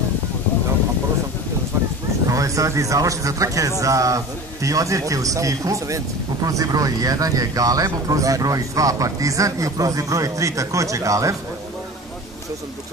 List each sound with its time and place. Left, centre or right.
2.2 s a man's voice: right